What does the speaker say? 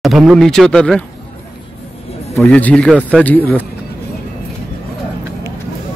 अब हम लोग नीचे उतर रहे हैं और ये झील का रास्ता है। झील।